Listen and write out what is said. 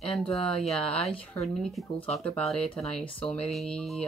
And yeah, I heard many people talked about it, and I saw many